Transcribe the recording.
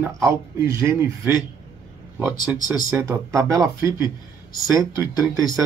Álcool e GNV, lote 160, tabela FIPE R$ 137.